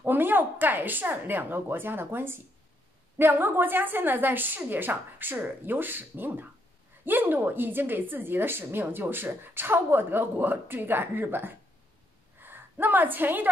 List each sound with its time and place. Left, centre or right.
0.0 s a woman's voice: right